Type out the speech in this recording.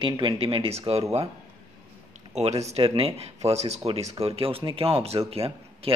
1820 में डिस्कवर हुआ। ओरेस्टर ने फर्स्ट इसको डिस्कवर किया। उसने क्या ऑब्जर्व किया कि